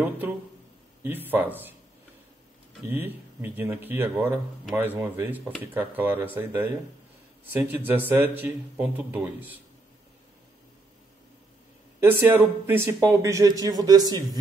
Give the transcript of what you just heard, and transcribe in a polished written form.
Neutro e fase. E medindo aqui agora, mais uma vez, para ficar claro essa ideia, 117,2. Esse era o principal objetivo desse